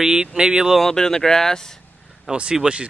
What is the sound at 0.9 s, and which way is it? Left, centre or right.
Speech, centre.